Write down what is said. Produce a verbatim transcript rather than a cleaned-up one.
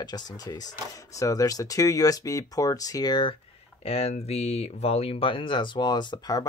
Just in case. So there's the two U S B ports here and the volume buttons as well as the power button.